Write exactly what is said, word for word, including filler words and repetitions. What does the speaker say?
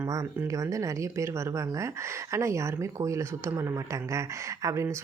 இங்கே வந்து நிறைய பேர் வருவாங்க, ஆனால் யாருமே கோயிலை சுத்தம் பண்ண மாட்டாங்க அப்படின்னு.